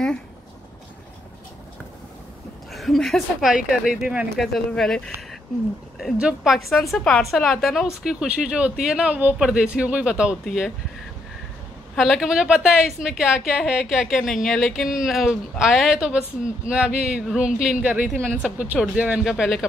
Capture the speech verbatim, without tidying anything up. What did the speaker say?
मैं सफाई कर रही थी, मैंने कहा चलो पहले जो पाकिस्तान से पार्सल आता है ना, उसकी खुशी जो होती है ना, वो परदेसियों को ही पता होती है। हालांकि मुझे पता है इसमें क्या क्या है, क्या क्या नहीं है, लेकिन आया है तो बस मैं अभी रूम क्लीन कर रही थी, मैंने सब कुछ छोड़ दिया। मैंने कहा पहले।